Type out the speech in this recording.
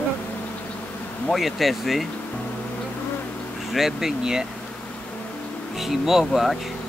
Moje tezy, żeby nie zimować.